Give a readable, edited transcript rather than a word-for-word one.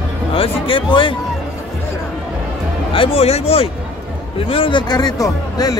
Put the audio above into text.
A ver si quepo, Ahí voy, ahí voy. Primero el del carrito, dele.